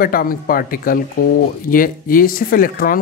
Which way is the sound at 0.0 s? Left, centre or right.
Left.